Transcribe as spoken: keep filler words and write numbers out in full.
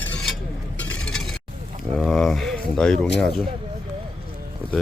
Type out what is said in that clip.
야, 나이롱이 아주.